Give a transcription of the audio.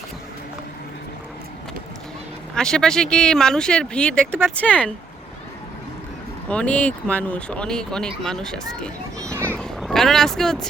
আশেপাশে কি মানুষের ভিড় দেখতে পাচ্ছেন? অনেক মানুষ, অনেক অনেক মানুষ আজকে, কারণ আজকে হচ্ছে।